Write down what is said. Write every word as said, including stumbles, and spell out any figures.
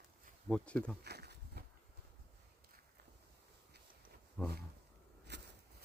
멋지다. 와.